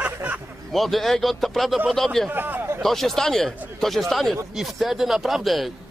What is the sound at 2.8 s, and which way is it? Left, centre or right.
Speech, centre.